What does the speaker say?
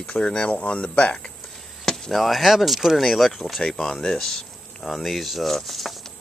Clear enamel on the back. Now I haven't put any electrical tape on these.